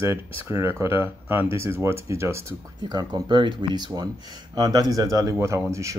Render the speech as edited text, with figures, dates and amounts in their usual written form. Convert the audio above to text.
ZScreen Recorder, and this is what it just took. You can compare it with this one, and that is exactly what I want to show.